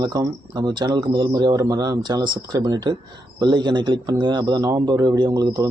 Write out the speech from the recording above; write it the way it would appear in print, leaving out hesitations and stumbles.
வணக்கம். நம்ம சேனலுக்கு முதல் முறையாக வர மாதிரி நம்ம சேனலை சப்ஸ்கிரைப் பண்ணிவிட்டு பெல் ஐக்கானை கிளிக் பண்ணுங்கள். அப்போ தான் நவம்பர் வீடியோ உங்களுக்கு தொடர்ந்து.